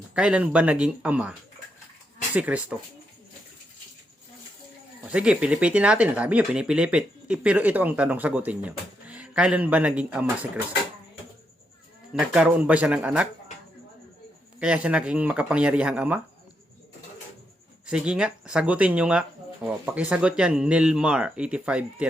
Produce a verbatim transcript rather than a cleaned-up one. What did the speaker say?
Kailan ba naging ama si Kristo? O sige, pilipitin natin. Sabi niyo, pinipilipit. Eh, pero ito ang tanong, sagutin niyo. Kailan ba naging ama si Kristo? Nagkaroon ba siya ng anak? Kaya siya naging makapangyarihang ama? Sige nga, sagutin niyo nga. O, pakisagot yan, Nilmar eighty-five.